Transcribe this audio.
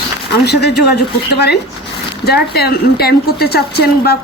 আমার সাথে যোগাযোগ করতে পারেন। যারা ট্যাম করতে চাচ্ছেন বা।